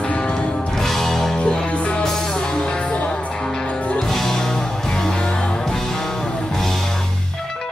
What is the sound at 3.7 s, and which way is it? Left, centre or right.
Music, left.